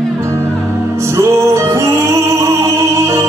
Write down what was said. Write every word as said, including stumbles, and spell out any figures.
Jogún.